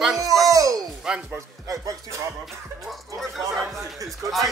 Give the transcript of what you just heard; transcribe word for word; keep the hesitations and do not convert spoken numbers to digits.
Bangs, Whoa! Bangs, bro. Hey, Bangs, too far, bro. What, what is that? It's good.